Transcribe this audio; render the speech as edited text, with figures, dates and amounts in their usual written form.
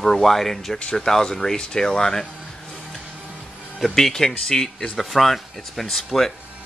Wide and Gixxer 1000 race tail on it. The B-King seat is the front. It's been split.